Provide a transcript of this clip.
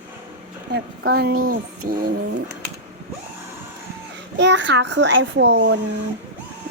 แล้วก็นี่สีนี้ นี่ค่ะคือ iPhone.